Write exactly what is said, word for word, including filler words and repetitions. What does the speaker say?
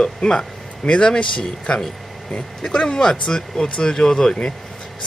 まあ、目覚めし神。ね。で、これもまあ、通、通常通りね。